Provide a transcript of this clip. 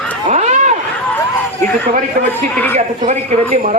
ఇటు చివరికి వచ్చి తిరిగి అటు చివరికి వెళ్ళి మరో.